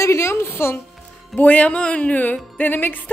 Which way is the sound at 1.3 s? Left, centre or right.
Left.